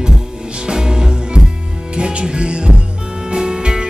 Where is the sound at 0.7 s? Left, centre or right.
Centre.